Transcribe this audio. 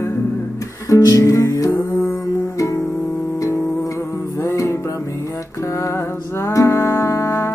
Te amo, vem pra minha casa.